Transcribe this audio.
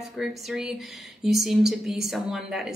Group 3. You seem to be someone that is